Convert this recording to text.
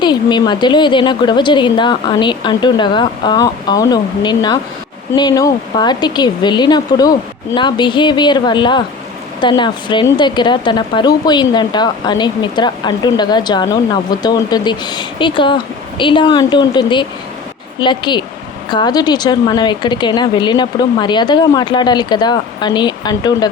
మీ మధ్యలో ఏదైనా గొడవ జరిగిందా అని అంటుండగా, అవును, నిన్న నేను పార్టీకి వెళ్ళినప్పుడు నా బిహేవియర్ వల్ల తన ఫ్రెండ్ దగ్గర తన పరువు పోయిందంట అని మిత్ర అంటుండగా జాను నవ్వుతూ ఉంటుంది. ఇక ఇలా అంటూ ఉంటుంది లక్కీ, కాదు టీచర్, మనం ఎక్కడికైనా వెళ్ళినప్పుడు మర్యాదగా మాట్లాడాలి కదా అని అంటుండగా.